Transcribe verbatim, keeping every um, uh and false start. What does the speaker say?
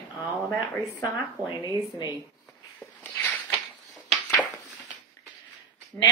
All about recycling, isn't he? Now.